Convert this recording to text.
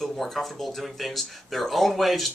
More comfortable doing things their own way, just